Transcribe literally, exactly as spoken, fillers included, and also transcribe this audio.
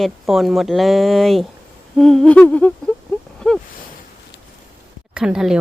ห็ดป่นหมดเลย คันทะเล